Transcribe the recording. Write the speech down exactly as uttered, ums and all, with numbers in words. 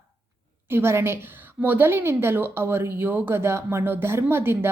ವಿವರಣೆ: ಮೊದಲಿನಿಂದಲೂ ಅವರು ಯೋಗದ ಮನೋಧರ್ಮದಿಂದ.